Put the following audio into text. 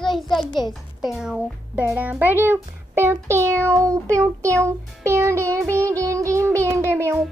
It's like this.